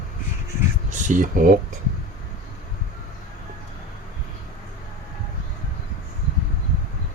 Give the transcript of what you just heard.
46